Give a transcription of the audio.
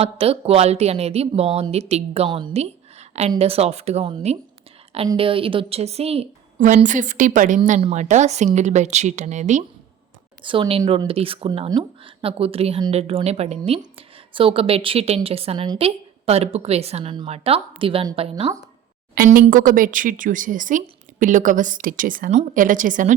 Cloth quality అనేది బాగుంది, థిక్గా ఉంది అండ్ సాఫ్ట్గా ఉంది. అండ్ ఇది వచ్చేసి 150 పడింది అనమాట సింగిల్ బెడ్షీట్ అనేది. సో నేను రెండు తీసుకున్నాను, నాకు 300లోనే పడింది. సో ఒక బెడ్షీట్ ఏం చేశానంటే పరుపుకు వేసాను అనమాట దివాన్ పైన. అండ్ ఇంకొక బెడ్షీట్ యూస్ చేసి pillow cover stitch చేశాను. ఎలా చేశానో.